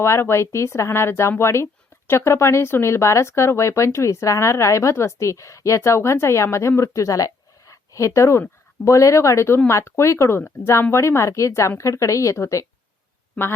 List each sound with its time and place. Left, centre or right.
0.0 s speech: left